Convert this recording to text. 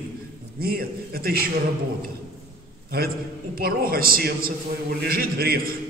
Нет, это еще работа. Говорит, у порога сердца твоего лежит грех.